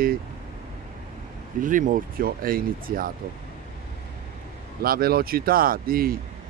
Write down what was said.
Il rimorchio è iniziato. La velocità di